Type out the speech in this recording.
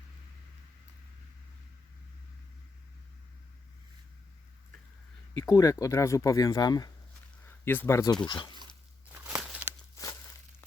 I kurek, od razu powiem Wam, jest bardzo dużo.